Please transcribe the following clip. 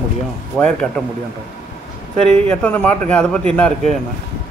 முடியும், ஒயர் கட்ட முடியுன்றாங்க. சரி, எத்தனை மாட்டுங்க, அதை பற்றி என்ன இருக்குது என்ன?